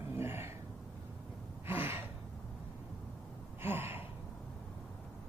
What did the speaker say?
はあ。はあ。